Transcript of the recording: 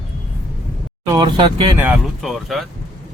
તો વરસાદ કે ને આ લુચ્ચો વરસાદ.